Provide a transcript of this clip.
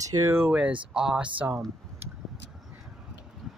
2 is awesome.